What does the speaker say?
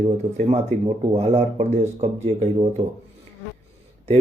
હતો. તેમાંથી મોટું હાલાર પ્રદેશ કબજે કર્યો હતો.